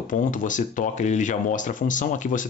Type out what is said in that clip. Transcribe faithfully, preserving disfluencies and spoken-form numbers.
Ponto, você toca, ele já mostra a função. Aqui você